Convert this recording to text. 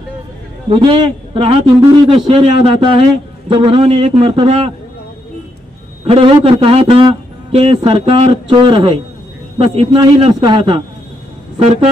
मुझे राहत इंदौरी का शेर याद आता है, जब उन्होंने एक मर्तबा खड़े होकर कहा था कि सरकार चोर है, बस इतना ही लफ्ज़ कहा था। सरकार।